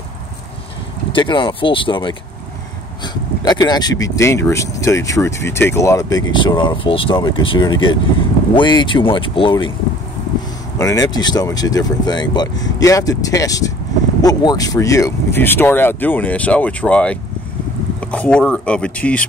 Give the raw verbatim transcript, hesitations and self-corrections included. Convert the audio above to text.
You take it on a full stomach. That can actually be dangerous, to tell you the truth, if you take a lot of baking soda on a full stomach, 'cause you're gonna get way too much bloating. On an empty stomach's a different thing, but you have to test what works for you. If you start out doing this, I would try a quarter of a teaspoon.